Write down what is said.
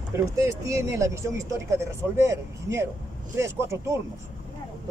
Pero ustedes tienen la misión histórica de resolver, ingeniero, 3, 4 turnos.